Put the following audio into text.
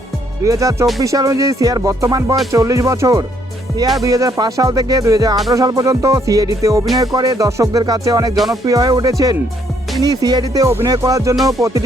2024 সাল অনুযায়ী শ্রেয়ার বর্তমান বয়স 40 বছর। শ্রেয়া 2005 সাল থেকে 2018 সাল পর্যন্ত সিআইডিতে অভিনয় করে দর্শকদের কাছে অনেক জনপ্রিয় হয়ে উঠেছেন। তিনি সিআইডিতে অভিনয় করার জন্য প্রতিটি